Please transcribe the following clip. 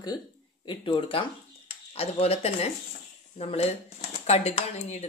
നമുക്ക് ഇട്ട് കൊടുക്കാം. അതുപോലെ തന്നെ നമ്മൾ കടുകാണ് ഇനി.